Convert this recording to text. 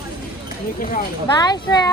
Bye, Shreya.